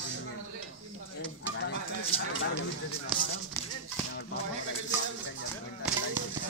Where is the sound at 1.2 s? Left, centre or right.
Left.